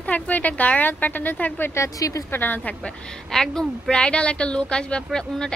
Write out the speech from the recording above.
থাকবে, এটা গারারা প্যাটার্নে থাকবে, এটা থ্রি পিস প্যাটার্নে থাকবে। একদম ব্রাইডাল একটা লুক আসবে। আপনার ওড়নাটা।